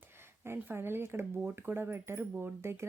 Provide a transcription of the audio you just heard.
And ఫైనల్గా ఇక్కడ boat కూడా పెట్టారు. బోట్ దగ్గర.